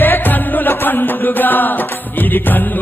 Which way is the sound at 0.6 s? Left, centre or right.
Left.